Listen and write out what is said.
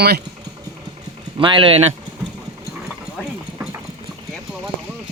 ไหม ไม่เลยนะ